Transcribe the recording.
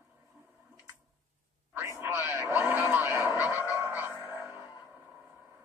Green flag, one time around. Go, go, go, go.